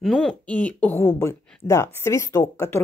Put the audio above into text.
Ну и губы. Да, свисток, который